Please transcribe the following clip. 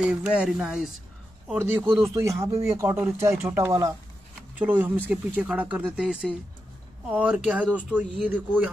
Very nice. और देखो दोस्तों यहाँ पे भी एक ऑटो रिक्शा है छोटा वाला, चलो हम इसके पीछे खड़ा कर देते हैं इसे। और क्या है दोस्तों, ये देखो।